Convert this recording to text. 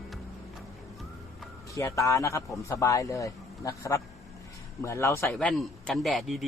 เคลียร์ตานะครับผมสบายเลยนะครับ เหมือนเราใส่แว่นกันแดดดี